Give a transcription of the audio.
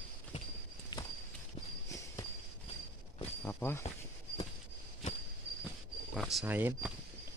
Apa? Paksain.